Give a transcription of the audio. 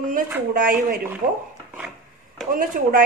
ഒന്ന് ചൂടായി.